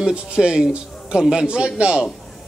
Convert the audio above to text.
Change Convention. Right now,